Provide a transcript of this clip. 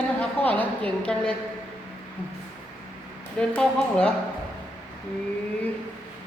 มาหาพ่อแล้วเก่งจังเลย เดินเข้าห้องเหรอ อือ